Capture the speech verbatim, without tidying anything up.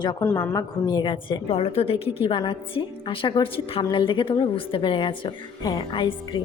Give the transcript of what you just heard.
যখন মাম্মা ঘুমিয়ে গেছে। বলো তো দেখি কি বানাচ্ছি। আশা করছি থাম্বনেল দেখে তোমরা বুঝতে পেরে গেছো। হ্যাঁ, আইসক্রিম।